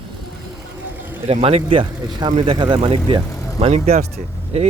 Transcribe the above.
এটা মানিকদিয়া, এই সামনে দেখা যায় মানিকদিয়া, মানিকদিয়া আসছে। এই।